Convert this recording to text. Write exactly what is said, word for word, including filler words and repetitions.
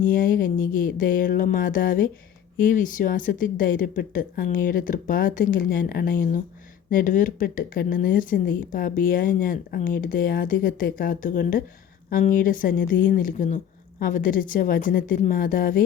കന്യകേ, ദയയുള്ള മാതാവേ, ഈ വിശ്വാസത്തിൽ ധൈര്യപ്പെട്ട് അങ്ങയുടെ തൃപ്പാദത്തിങ്കൽ ഞാൻ അണയുന്നു. നെടുവീർപ്പിട്ട് കണ്ണുനീർ ചിന്തി പാപിയായ ഞാൻ അങ്ങയുടെ ദയാധിക്യത്തെ കാത്തുകൊണ്ട് അങ്ങയുടെ സന്നിധിയിൽ നിൽക്കുന്നു. അവതരിച്ച വചനത്തിൻ മാതാവേ.